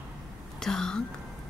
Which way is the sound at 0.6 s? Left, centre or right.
Centre.